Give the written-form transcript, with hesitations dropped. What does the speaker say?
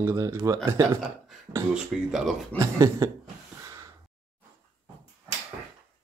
Longer than expected. We'll speed that up.